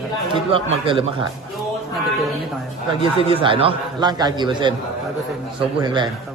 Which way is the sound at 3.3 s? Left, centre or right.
Centre.